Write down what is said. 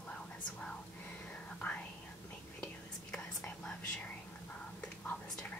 Below as well. I make videos because I love sharing all this different.